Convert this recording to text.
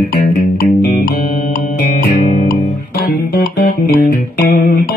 (no speech)